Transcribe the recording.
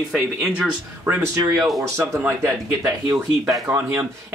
Kayfabe injures Rey Mysterio or something like that to get that heel heat back on him.